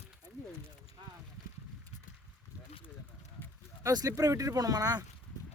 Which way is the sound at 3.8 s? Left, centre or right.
Right.